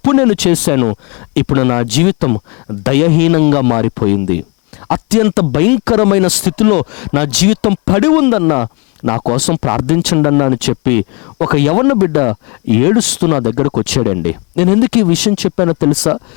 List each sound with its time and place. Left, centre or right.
0.0 s speech: centre